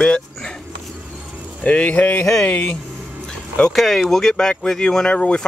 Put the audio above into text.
Bit. Hey, hey, hey. Okay, we'll get back with you whenever we find.